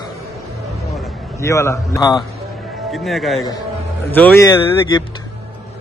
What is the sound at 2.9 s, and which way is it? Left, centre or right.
A man's voice, centre.